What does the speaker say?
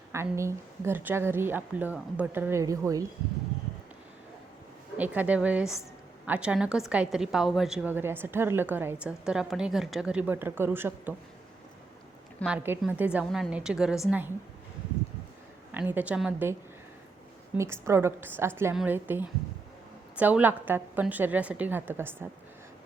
आणि घरच्या घरी आपलं बटर रेडी होईल. एखाद्या वेळेस अचानकच काहीतरी पावभाजी वगैरे असं ठरलं करायचं तर आपण हे घरच्या घरी बटर करू शकतो. मार्केटमध्ये जाऊन आणण्याची गरज नाही. आणि त्याच्यामध्ये मिक्स प्रोडक्ट्स असल्यामुळे ते चव लागतात पण शरीरासाठी घातक असतात.